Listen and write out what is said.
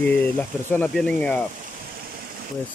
Las personas vienen a, pues,